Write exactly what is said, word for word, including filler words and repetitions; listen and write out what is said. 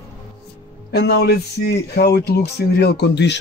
And now let's see how it looks in real condition.